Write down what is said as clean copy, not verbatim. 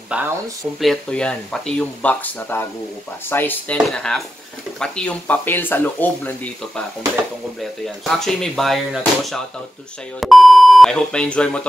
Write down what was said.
Bounce. Kompleto yan. Pati yung box natago ko pa. Size 10.5. Pati yung papel sa loob nandito pa. Kompletong-kompleto yan. Actually, may buyer na to. Shout out to sa'yo. I hope ma-enjoy mo to.